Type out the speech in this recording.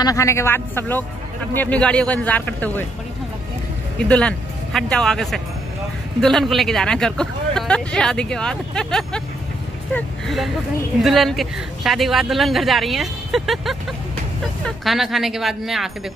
खाना खाने के बाद सब लोग अपनी अपनी गाड़ियों का इंतजार करते हुए कि दुल्हन हट जाओ आगे से, दुल्हन को लेके जाना है घर को। शादी के बाद दुल्हन के शादी के बाद दुल्हन घर जा रही है। खाना खाने के बाद मैं आके देखो।